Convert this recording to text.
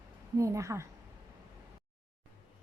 นี่นะคะ